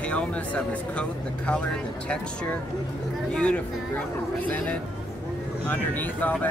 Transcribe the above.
Paleness of his coat, the color, the texture, beautifully groomed and presented. Underneath all that.